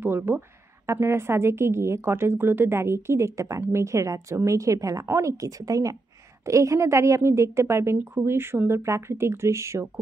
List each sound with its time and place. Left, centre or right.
0.0 s a woman's voice: right